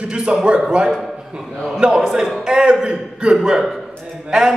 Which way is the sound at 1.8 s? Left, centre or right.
Right.